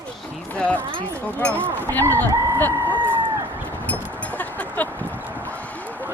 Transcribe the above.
She's full grown. Get him to look. Look.